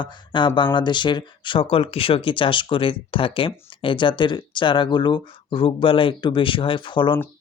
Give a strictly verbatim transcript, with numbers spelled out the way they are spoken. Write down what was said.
বাংলাদেশের সকল কৃষকই চাষ করে থাকে। এই জাতের চারাগুলো রোগবালাই একটু বেশি হয়, ফলন।